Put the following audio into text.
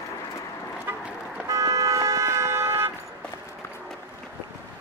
(no speech)